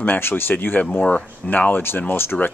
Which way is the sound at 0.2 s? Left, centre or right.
Left.